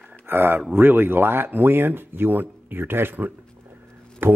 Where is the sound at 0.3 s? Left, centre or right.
Right.